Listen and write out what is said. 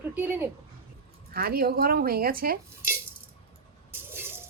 একটু টেলে নেব। হাঁড়িও গরম হয়ে গেছে।